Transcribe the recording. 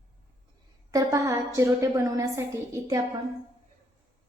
तर पहा, चिरोटे बनवण्यासाठी इथे आपण